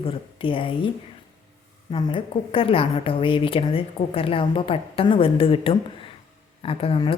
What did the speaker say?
വൃത്തിയായി നമ്മൾ കുക്കറിലാണ് കേട്ടോ വേവിക്കണത്. കുക്കറിലാവുമ്പോൾ പെട്ടെന്ന് വെന്ത് കിട്ടും. അപ്പോൾ നമ്മൾ